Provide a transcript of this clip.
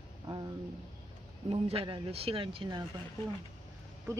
몸자라를 시간 지나가고 뿌리.